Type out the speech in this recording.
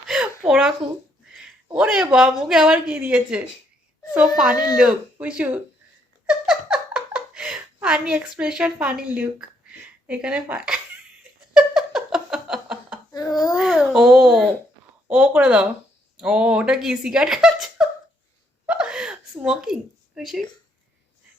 পড়াকু। ওরে বা, মুখে আবার কি দিয়েছে? So funny look Pushu, funny expression, funny look. এখানে ও ও করে দাও। ও, ওটা কি সিগারেট খাচ্ছ? স্মোকিং খুশি।